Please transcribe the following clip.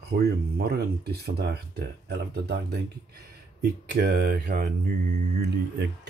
Goedemorgen, het is vandaag de 11e dag, denk ik. Ik ga nu jullie een